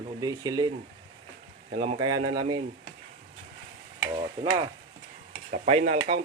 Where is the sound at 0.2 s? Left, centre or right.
Centre.